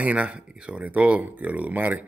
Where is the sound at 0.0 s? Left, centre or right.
Right.